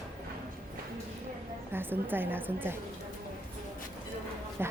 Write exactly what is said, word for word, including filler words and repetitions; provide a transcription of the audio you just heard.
น่าสนใจน่าสนใจ จ้ะ